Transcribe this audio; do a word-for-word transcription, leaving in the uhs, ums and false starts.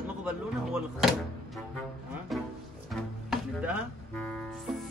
دماغه بالونه هو اللي خسران. تمام، نبداها.